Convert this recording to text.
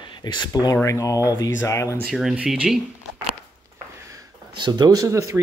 Exploring all these islands here in Fiji. So those are the three.